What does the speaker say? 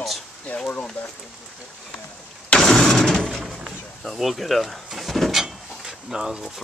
Yeah, we're going backwards with it. Yeah. We'll get a nozzle for.